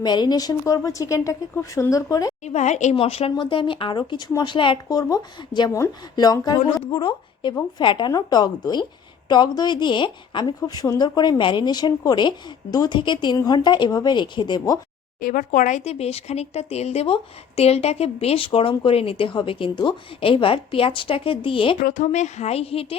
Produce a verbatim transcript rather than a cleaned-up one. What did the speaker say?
Marination করব চিকেনটাকে খুব সুন্দর করে। এবার এই মশলার মধ্যে আমি আরও কিছু মশলা অ্যাড করব, যেমন লঙ্কার হলুদ গুঁড়ো এবং ফ্যাটানো টক দই। টক দই দিয়ে আমি খুব সুন্দর করে ম্যারিনেশন করে দু থেকে তিন ঘন্টা এভাবে রেখে দেব। এবার কড়াইতে বেশ খানিকটা তেল দেব। তেলটাকে বেশ গরম করে নিতে হবে কিন্তু। এইবার পেঁয়াজটাকে দিয়ে প্রথমে হাই হিটে।